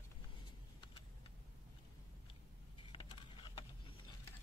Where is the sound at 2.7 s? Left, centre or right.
Left.